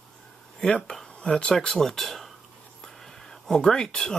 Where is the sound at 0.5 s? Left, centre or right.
Centre.